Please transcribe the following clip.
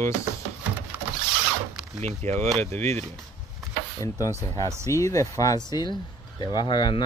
Limpiadores de vidrio. Entonces así de fácil te vas a ganar.